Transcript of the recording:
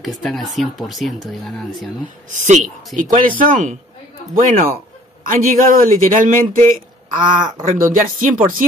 Que están al 100% de ganancia, ¿no? Sí. ¿Y cuáles son? Bueno, han llegado literalmente a redondear 100%.